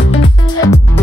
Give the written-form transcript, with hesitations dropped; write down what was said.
(no speech)